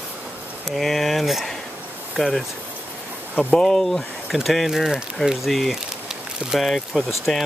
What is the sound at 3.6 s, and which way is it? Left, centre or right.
Speech, centre.